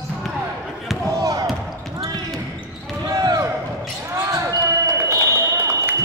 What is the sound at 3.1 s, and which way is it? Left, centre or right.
Basketball bounce, right.